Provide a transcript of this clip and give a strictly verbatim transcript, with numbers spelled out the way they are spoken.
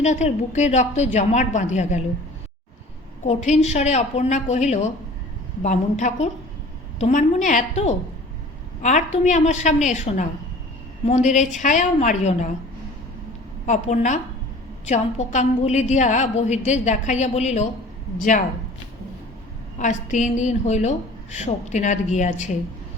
শক্তিনাথের বুকের রক্ত জমাট বাঁধিয়া গেল। কঠিন স্বরে অপর্ণা কহিল, বামুন ঠাকুর, তোমার মনে এত? আর তুমি আমার সামনে এসো না, মন্দিরে ছায়াও মারিও না। অপর্ণা চম্পকাঙ্গুলি দিয়া বহির্দেশ দেখাইয়া বলিল, যাও। আজ তিন দিন হইল শক্তিনাথ গিয়াছে।